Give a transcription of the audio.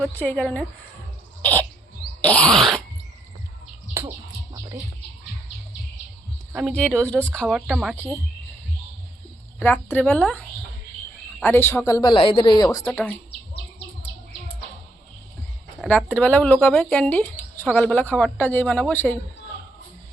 করছে এই কারণে। বাবারে, আমি যে রোজ রোজ খাবারটা মাখি রাত্রেবেলা আর এই সকালবেলা এদের এই অবস্থাটা হয়। রাত্রেবেলাও লোকাবে ক্যান্ডি, সকালবেলা খাবারটা যেই বানাবো সেই।